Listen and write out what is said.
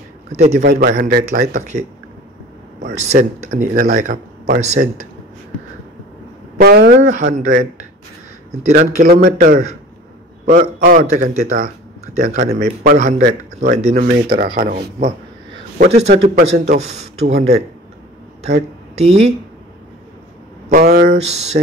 Khatia divide by 100 lai tak hi percent ani na lai kha percent per 100 tiran kilometer per hour te kan ti ta khatiang khan mai per 100 hnuai denominator ah khan a awm ma. What is 30% of 200? 30%